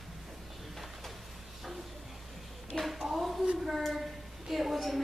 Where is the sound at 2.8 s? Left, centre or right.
Centre.